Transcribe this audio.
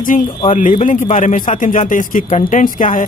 और लेबलिंग के बारे में, साथ ही हम जानते हैं इसकी कंटेंट्स क्या है।